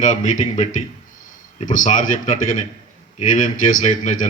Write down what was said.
Meeting పెట్టి ఇప్పుడు sir చెప్పినట్టుగానే ఏమేమి కేసులు అవుతున్నాయి.